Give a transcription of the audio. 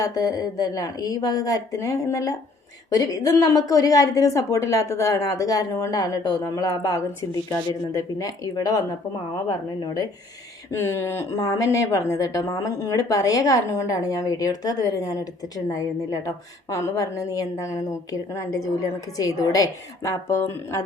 ഇതെല്ലാം ഈ വക കാര്യത്തിന് എന്നല്ല, ഒരു ഇതും നമുക്ക് ഒരു കാര്യത്തിനും സപ്പോർട്ടില്ലാത്തതാണ്. അത് കാരണം കൊണ്ടാണ് കേട്ടോ നമ്മൾ ആ ഭാഗം ചിന്തിക്കാതിരുന്നത്. പിന്നെ ഇവിടെ വന്നപ്പോൾ മാമ പറഞ്ഞു എന്നോട്, മാമ എന്നെ പറഞ്ഞത് കേട്ടോ. മാമ ഇങ്ങോട്ട് പറയ കാരണം കൊണ്ടാണ് ഞാൻ വീഡിയോ എടുത്തത്. അതുവരെ ഞാൻ എടുത്തിട്ടുണ്ടായിരുന്നില്ല കേട്ടോ. മാമ പറഞ്ഞു, നീ എന്താ അങ്ങനെ നോക്കിയിരിക്കണം, എന്റെ ജോലി എനിക്ക് ചെയ്തൂടെ. അപ്പം അത്.